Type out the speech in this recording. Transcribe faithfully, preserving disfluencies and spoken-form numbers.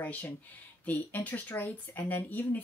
The interest rates, and then even if